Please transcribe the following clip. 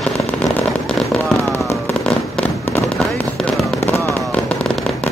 Wow. So nice siya. Wow.